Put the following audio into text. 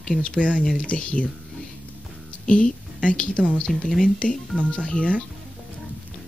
Que nos pueda dañar el tejido. Y aquí tomamos simplemente, vamos a girar.